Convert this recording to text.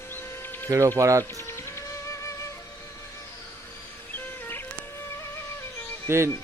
खेडोपाडात। तेन।